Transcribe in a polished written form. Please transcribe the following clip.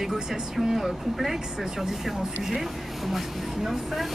Négociations complexes sur différents sujets. Comment est-ce qu'on finance ça?